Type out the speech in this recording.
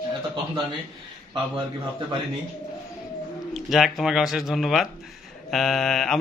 এত কম দামে পাবো আর কি ভাবতে পারিনি। যাক, তোমাকে অশেষ ধন্যবাদ।